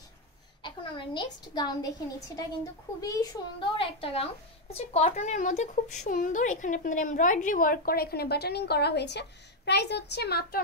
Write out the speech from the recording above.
এখন আমরা next gown দেখে নিচ্ছি। এটা কিন্তু খুবই সুন্দর একটা গাউন, হচ্ছে কটনের মধ্যে খুব সুন্দর। এখানে আপনার এমব্রয়ডারি ওয়ার্ক করা, এখানে বাটনিং করা হয়েছে। প্রাইস হচ্ছে মাত্র